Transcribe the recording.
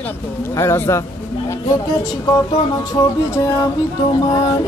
High Rajda. এঁকেছি কত না ছবি যে আমি তোমার।